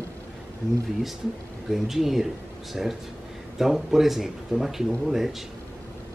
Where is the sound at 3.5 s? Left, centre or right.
Centre.